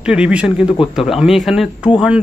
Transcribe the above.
Revision কিন্তু করতে হবে। আমি এখানে 200।